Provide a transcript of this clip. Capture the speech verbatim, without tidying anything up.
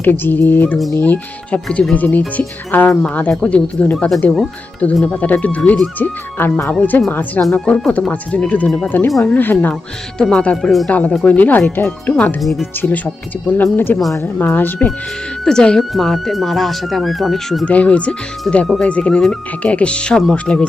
জিরে ধনে সব কিছু ভেজে নিচ্ছি। আর আমার মা দেখো যেহেতু ধনে পাতা দেবো, তো ধনে পাতাটা একটু ধুয়ে দিচ্ছে। আর মা বলছে মাছ রান্না করবো, তো মাছের জন্য একটু ধনে পাতা নেবো। আমি বললাম হ্যাঁ নাও। তো মা তারপরে ওটা আলাদা করে নিল, আর এটা একটু মা ধুয়ে দিচ্ছিলো সব কিছু। বললাম না যে মা মা আসবে, তো যাই হোক মাতে মারা আসাতে আমার একটু অনেক সুবিধাই হয়েছে। তো দেখো গাইজ, এখানে আমি একে একে সব মশলা ভেজে।